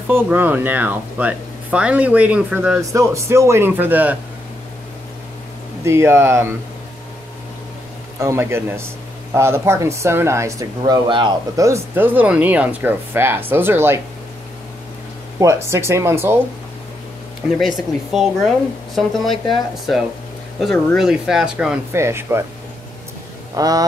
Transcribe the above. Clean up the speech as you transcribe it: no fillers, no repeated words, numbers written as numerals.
Full grown now, but finally waiting for the, still waiting for the oh my goodness, the Parkinsoni's to grow out. But those little neons grow fast. Those are like, what, 6-8 months old? And they're basically full grown, something like that. So those are really fast growing fish, but